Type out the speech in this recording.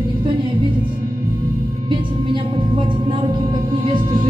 Никто не обидится. Ветер меня подхватит на руки, как невесту.